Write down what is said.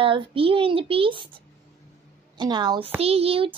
Of Beauty and the Beast, and I'll see you.